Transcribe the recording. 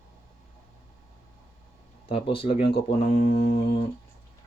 Tapos lagyan ko po ng